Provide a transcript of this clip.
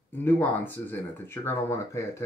nuances in it that you're going to want to pay attention.